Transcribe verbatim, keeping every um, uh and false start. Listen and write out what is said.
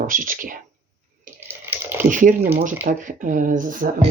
Трошечки. Кефір не може так е,